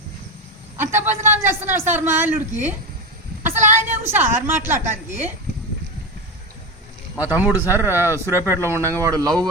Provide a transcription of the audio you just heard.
అంత బదనాం చేస్తున్నారు సార్ మా అల్లుడికి. అసలు ఆయన ఎవరు సార్ మాట్లాడటానికి? మా తమ్ముడు సార్ సూర్యాపేటలో ఉండగా వాడు లవ్.